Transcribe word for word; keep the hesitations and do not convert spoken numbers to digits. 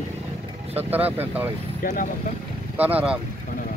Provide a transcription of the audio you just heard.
सत्रह पैंतालीस। क्या नाम आपका? कानाराम। कानाराम।